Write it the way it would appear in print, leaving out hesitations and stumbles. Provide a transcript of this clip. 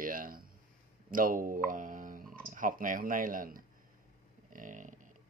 Đầu học ngày hôm nay là.